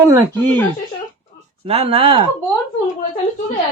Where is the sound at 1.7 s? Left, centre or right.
Right.